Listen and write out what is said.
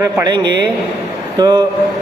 में पढ़ेंगे तो।